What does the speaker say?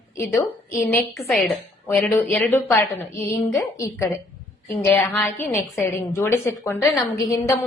ಇದು ಈ neck side ಎರಡು ಎರಡು ಪಾರ್ಟ್ ಹಿಂಗೆ ಈ ಕಡೆ ಹಿಂಗೆ ಹಾಕಿ ನೆಕ್ ಸೈಡ್ ಹಿಂಗ್ ಜೋಡಿಸಿಟ್ಕೊಂಡ್ರೆ ನಮ್ಗೆ ಹಿಂದೆ.